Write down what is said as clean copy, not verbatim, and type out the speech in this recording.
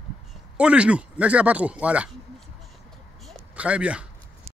Oh les genoux, n'accélère pas trop, voilà. Très bien.